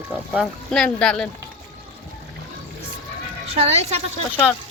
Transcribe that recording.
কপাল। নেন ডালেন। সরাই চাপা। সর।